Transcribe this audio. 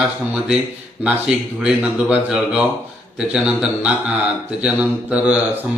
महाराष्ट्रामध्ये नाशिक, धुळे, नंदुरबार, जळगाव, त्याच्यानंतर.